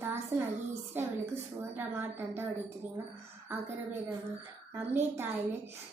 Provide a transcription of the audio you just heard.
தாசனாகிய இஸ்ரவேலுக்கு சுதந்திரமாக தந்தவரை தெரியுங்களா? கிருபை. நம்முடைய தாயிலே.